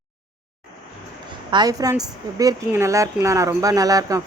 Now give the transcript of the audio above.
Hi friends, எப்படி இருக்கீங்க? நல்லா இருக்கீங்களா? நான் ரொம்ப நல்லா இருக்கேன்.